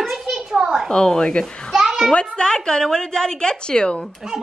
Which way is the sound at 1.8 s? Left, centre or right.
Centre.